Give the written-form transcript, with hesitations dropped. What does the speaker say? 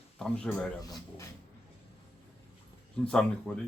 Там живе рядом був. Він сам не ходить.